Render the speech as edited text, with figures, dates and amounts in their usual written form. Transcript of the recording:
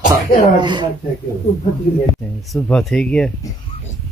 صبح تھی ڳیا۔